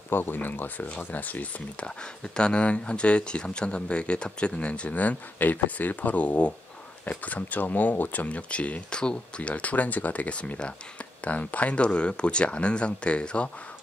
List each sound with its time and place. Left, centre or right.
0.1 s speech: left
1.9 s speech: centre